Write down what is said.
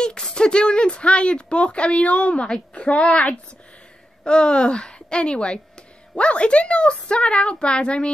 Weeks to do an entire book. I mean, oh my god. Ugh. Anyway, well, it didn't all start out bad. I mean,